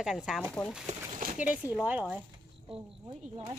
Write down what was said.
กันสามคน พี่ได้400เหรอ โอ้ยอีก100